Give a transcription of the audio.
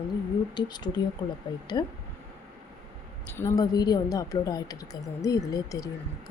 வந்து யூடியூப் ஸ்டுடியோக்குள்ளே போயிட்டு நம்ம வீடியோ வந்து அப்லோட் ஆகிட்டு இருக்கிறது வந்து இதிலே தெரியும் நமக்கு.